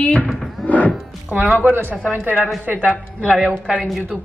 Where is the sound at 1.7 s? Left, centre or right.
Right.